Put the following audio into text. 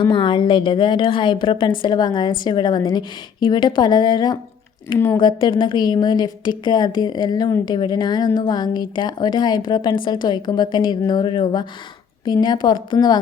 മാളിലുള്ളത് ഒരു eyebrow pencil വാങ്ങാൻ വെച്ചിട്ട് ഇവിടെ വന്നിന്. ഇവിടെ പലതരം മുഖത്തിടുന്ന ക്രീം, ലിപ്സ്റ്റിക്ക് അത് എല്ലാം ഉണ്ട് ഇവിടെ. ഞാനൊന്നും വാങ്ങിയിട്ട. ഒരു ഐബ്രോ പെൻസിൽ ചോദിക്കുമ്പോഴേക്കന്നെ 200 രൂപ. പിന്നെ പുറത്തുനിന്ന്.